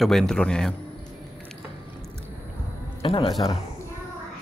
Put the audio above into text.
Cobain telurnya ya. Enak nggak, Sarah?